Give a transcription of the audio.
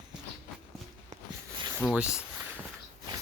Ось.